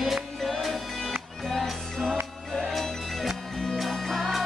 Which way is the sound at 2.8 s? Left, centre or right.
Centre.